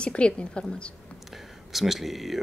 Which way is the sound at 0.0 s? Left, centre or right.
Left.